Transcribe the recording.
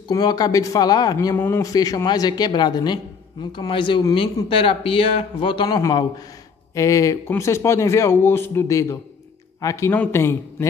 Como eu acabei de falar, minha mão não fecha mais, é quebrada, né? Nunca mais eu, nem com terapia, volto ao normal. Como vocês podem ver, ó, o osso do dedo, ó, aqui não tem, né?